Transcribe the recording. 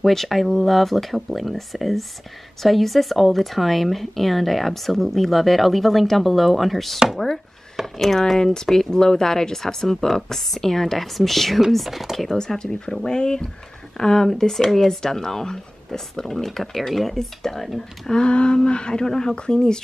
which I love. Look how bling this is. So I use this all the time and I absolutely love it. I'll leave a link down below on her store. And below that, I just have some books and I have some shoes. Okay, those have to be put away. This area is done though. This little makeup area is done. I don't know how clean these